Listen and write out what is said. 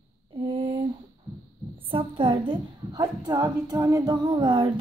Sap verdi. Hatta bir tane daha verdi.